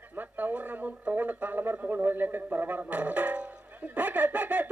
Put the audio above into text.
ಮತ್ತ ಅವ್ರ ನಮ್ಮನ್ ತಗೊಂಡು ಕಾಲ್ಮರ್ ತಗೊಂಡು ಹೋಗ್ಲಿಕ್ಕೆ ಬರಬಾರ. ಧಗ ಧಗ.